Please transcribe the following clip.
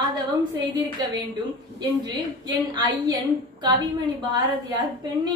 தவம் செய்திருக்க வேண்டும் என்று என் ஐயன் கவிமணி பாரதியார் பெண்ணின்.